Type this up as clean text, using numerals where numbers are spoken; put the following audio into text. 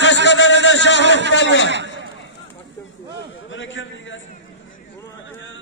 Qashqadaryodan Shohrux polvon. Buni kim egasi?